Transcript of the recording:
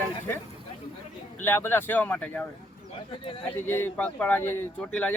છે. એટલે આ બધા સેવા માટે જ આવે. અહીંથી જે પગપાળા જે ચોટીલા.